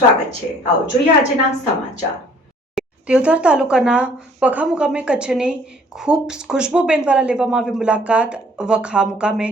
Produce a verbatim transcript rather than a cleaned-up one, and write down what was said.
સ્વાગત છે. આવો જોઈએ આજના સમાચાર. દિયોદર તાલુકાના વખા મુકામે કચ્છની ખૂબ ખુશ્બુબેન દ્વારા લેવામાં આવી મુલાકાત. વખા મુકામે.